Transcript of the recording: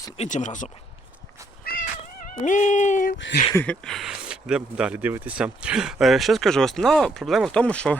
Ідемо разом. Мяу. Йдемо далі дивитися. Що скажу, основна проблема в тому, що